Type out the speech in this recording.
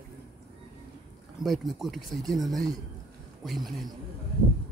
Ambaye tumekuwa tukisaidiana naye kwa hii maneno.